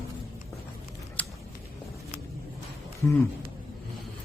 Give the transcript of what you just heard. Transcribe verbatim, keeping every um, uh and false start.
Hmm.